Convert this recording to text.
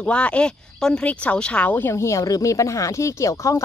ว่าเอ๊ะต้นพริกเฉาๆเหี่ยวๆหรือมีปัญหาที่เกี่ยวข้อง